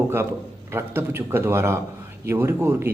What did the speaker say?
ఒక రక్తపు చుక్క ద్వారా ఎవరికొరికి.